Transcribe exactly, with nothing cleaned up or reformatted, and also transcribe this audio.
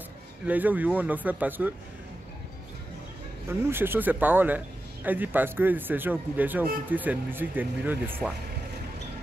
Les gens vivent en enfer parce que nous cherchons ces paroles. Hein. Elle dit parce que ces gens, les gens ont écouté cette musique des millions de fois.